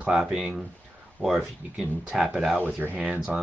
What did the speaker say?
Clapping, or if you can tap it out with your hands.